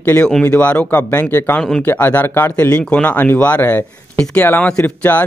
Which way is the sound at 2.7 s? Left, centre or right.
Centre.